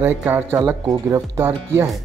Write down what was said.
रहे कार चालक को गिरफ्तार किया है।